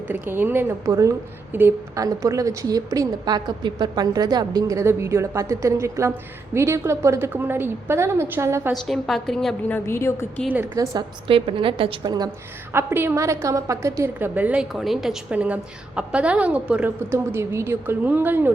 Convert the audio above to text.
எடுத்திருக்கேன். என்னென்ன பொருள், இதை அந்த பொருளை வச்சு எப்படி இந்த பேக்கை ப்ரிப்பேர் பண்ணுறது அப்படிங்கிறத வீடியோவில் பார்த்து தெரிஞ்சுக்கலாம். வீடியோக்குள்ளே போகிறதுக்கு முன்னாடி இப்போ தான் நம்ம சேனலை ஃபஸ்ட் டைம் பார்க்குறீங்க அப்படின்னா வீடியோக்கு கீழே இருக்கிற சப்ஸ்கிரைப் பட்டனை டச் பண்ணுங்கள். அப்படியே மறக்காமல் பக்கத்தில் இருக்கிற பெல் ஐக்கானையும் டச் பண்ணுங்கள். அப்போ தான் நாங்கள் போடுற புத்தம் புதிய வீடியோக்கள் உங்கள்.